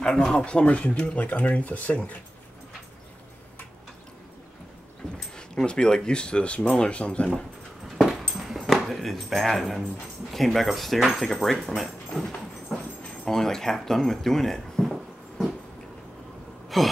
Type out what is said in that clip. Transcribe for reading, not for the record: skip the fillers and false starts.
I don't know how plumbers can do it like underneath the sink. You must be like used to the smell or something. It is bad, and came back upstairs to take a break from it. Only like half done with doing it.